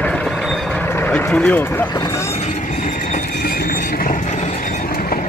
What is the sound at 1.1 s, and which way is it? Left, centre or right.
Speech, centre.